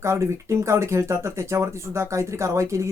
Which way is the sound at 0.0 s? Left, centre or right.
Right.